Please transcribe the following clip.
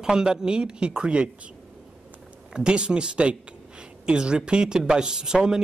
Upon that need, He creates. This mistake is repeated by so many.